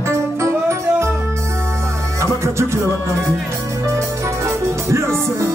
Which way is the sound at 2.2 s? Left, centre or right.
Right.